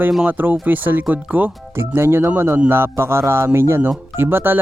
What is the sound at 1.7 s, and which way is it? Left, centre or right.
Speech, right.